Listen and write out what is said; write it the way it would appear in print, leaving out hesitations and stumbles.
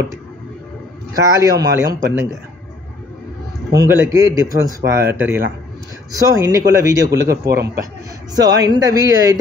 காலையும் மாலையும் பண்ணுங்க, உங்களுக்கு டிஃப்ரென்ஸ் தெரியலாம். ஸோ இன்றைக்குள்ள வீடியோக்குள்ளே போகிறோம் இப்போ. ஸோ இந்த.